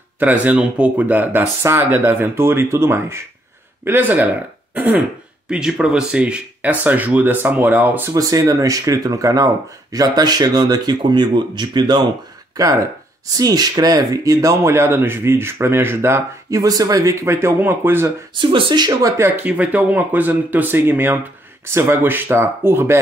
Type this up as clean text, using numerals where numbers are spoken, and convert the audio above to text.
Trazendo um pouco da saga, da aventura e tudo mais. Beleza, galera? Pedir para vocês essa ajuda, essa moral. Se você ainda não é inscrito no canal, já tá chegando aqui comigo de pidão, cara, se inscreve e dá uma olhada nos vídeos para me ajudar e você vai ver que vai ter alguma coisa. Se você chegou até aqui, vai ter alguma coisa no teu segmento que você vai gostar.